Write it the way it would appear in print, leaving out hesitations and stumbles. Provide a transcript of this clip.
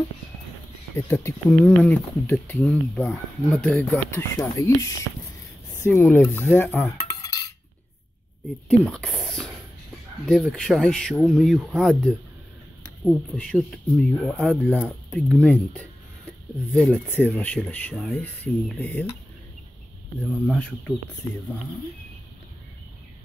את התיקונים הנקודתיים במדרגת השיש. שימו לב, זה הטימקס, דבק שיש שהוא מיועד, הוא פשוט מיועד לפיגמנט ולצבע של שיש. שימו לב, זה ממש אותו צבע.